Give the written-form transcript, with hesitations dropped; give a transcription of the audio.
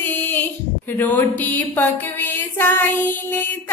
रोटी पकवे जाइले।